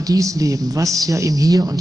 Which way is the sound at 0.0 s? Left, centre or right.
Right.